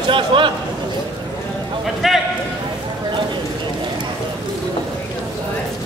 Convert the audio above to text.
Joshua.